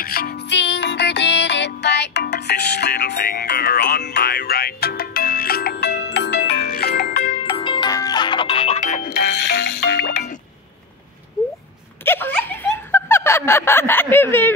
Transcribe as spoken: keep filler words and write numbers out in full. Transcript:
Finger did it bite? This little finger on my right. Baby.